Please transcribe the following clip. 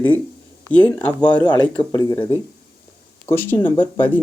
ஏன் அவ்வாறு அழைக்கப்படுகிறது? Question number 14.